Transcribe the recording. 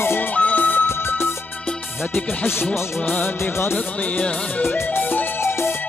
هذيك الحشوة اللي غاضتني.